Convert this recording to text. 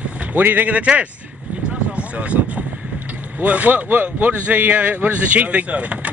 What do you think of the test? So. What does the chief think?